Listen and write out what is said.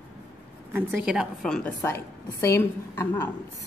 And take it out from the side, the same amount.